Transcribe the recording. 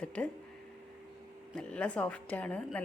നല്ല സോഫ്റ്റാണ്. നല്ല.